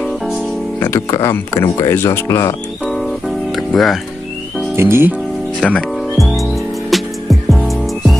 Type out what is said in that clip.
Nak tukar arm, kena buka exhaust pula. Tak apa lah. Janji, selamat.